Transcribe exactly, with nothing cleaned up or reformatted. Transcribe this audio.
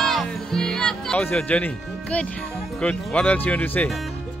How's your journey? Good. Good. What else you want to say?